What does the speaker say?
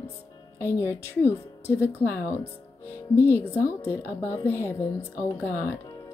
And your truth to the clouds. Be exalted above the heavens, O God.